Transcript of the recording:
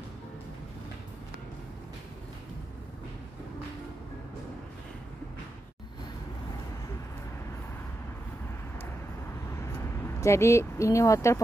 Jadi ini hotel